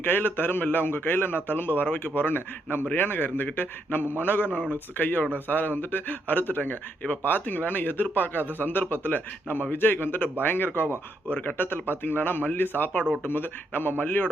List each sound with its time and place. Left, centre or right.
0.0 s a man's voice: left